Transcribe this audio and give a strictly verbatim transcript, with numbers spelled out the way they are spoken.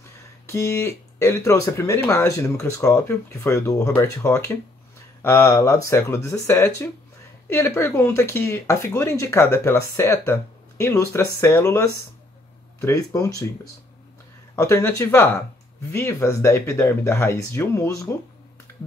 Que ele trouxe a primeira imagem do microscópio, que foi o do Robert Hooke, ah, lá do século dezessete, e ele pergunta que a figura indicada pela seta ilustra células, três pontinhos. Alternativa A, vivas da epiderme da raiz de um musgo.